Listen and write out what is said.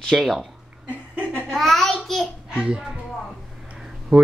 Jail. Like it. Yeah.